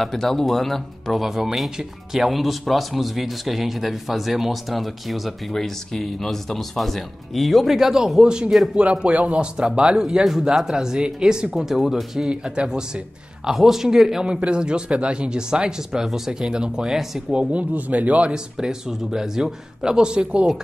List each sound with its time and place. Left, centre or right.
0.0 s speech: centre
1.2 s speech: centre
5.6 s speech: centre; by 9.5 s right
9.6 s a man's voice: right
11.5 s a man's voice: centre
12.3 s speech: right
13.5 s a man's voice: centre
14.4 s speech: right
17.5 s speech: right
18.3 s a man's voice: centre